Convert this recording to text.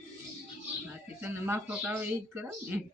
બાકી તને માફક આવે એ જ કરાવ ને.